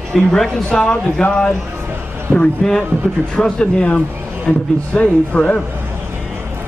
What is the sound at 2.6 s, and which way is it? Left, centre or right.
A man's voice, centre.